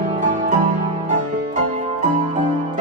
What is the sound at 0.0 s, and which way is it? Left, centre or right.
Music, right.